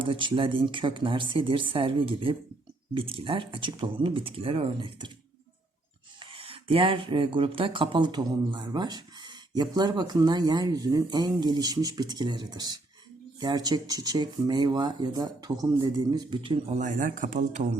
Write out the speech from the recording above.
Ardıç, ladin, köknar, sedir, servi gibi bitkiler açık tohumlu bitkilere örnektir. Diğer grupta kapalı tohumlar var. Yapıları bakımından yeryüzünün en gelişmiş bitkileridir. Gerçek çiçek, meyve ya da tohum dediğimiz bütün olaylar kapalı tohum.